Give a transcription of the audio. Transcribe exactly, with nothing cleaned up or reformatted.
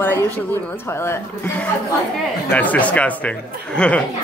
What I usually leave in the toilet. That's disgusting.